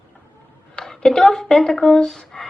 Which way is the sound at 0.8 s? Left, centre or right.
Centre.